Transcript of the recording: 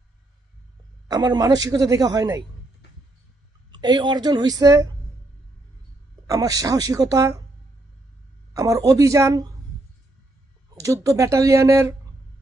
আমার মানসিকতা দেখে হয় নাই। এই অর্জন হইছে আমার সাহসিকতা, আমার অভিযান, যুদ্ধ ব্যাটালিয়নের।